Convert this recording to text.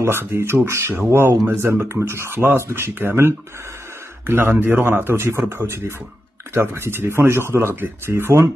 خديتو بالشهوة ومازال ما كملتوش خلاص داكشي كامل. قلنا غنديرو غنعطيو تليفون، ربحو تليفون. قلت لك ربحتي تليفون اجي خذو لغد ليه تليفون.